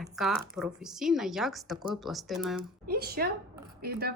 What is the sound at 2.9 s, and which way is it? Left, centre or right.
Speech, right.